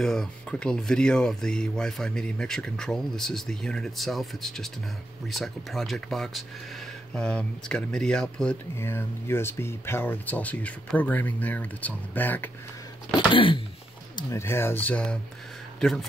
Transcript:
A quick little video of the Wi-Fi MidiMixer control. This is the unit itself. It's just in a recycled project box. It's got a MIDI output and USB power that's also used for programming there that's on the back. And it has different